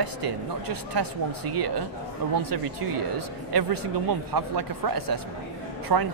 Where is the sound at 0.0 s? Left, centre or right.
Right.